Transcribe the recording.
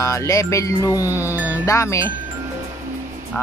Level nung dami.